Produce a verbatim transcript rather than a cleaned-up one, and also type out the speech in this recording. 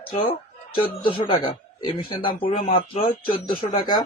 মাত্র চোদ্দশো টাকা। এই মেশিনের দাম পড়বে মাত্র চোদ্দশো টাকা।